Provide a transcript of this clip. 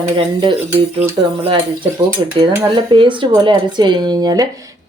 രണ്ട് ബീട്രൂട്ട് നമ്മൾ അരച്ചപ്പോൾ കിട്ടിയത്. നല്ല പേസ്റ്റ് പോലെ അരച്ച് കഴിഞ്ഞ് കഴിഞ്ഞാൽ.